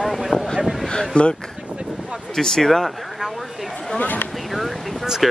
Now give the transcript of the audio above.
Look, do you see that? Scary.